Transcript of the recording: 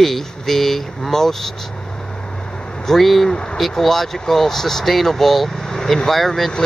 The most green, ecological, sustainable, environmentally